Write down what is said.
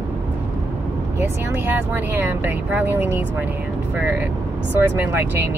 Yes, he only has one hand, but he probably only needs one hand for a swordsman like Jaime.